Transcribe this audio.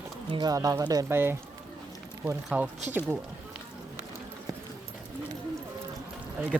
นี่ก็เราก็เดินไป บนเขาคิจิกุ อาริกา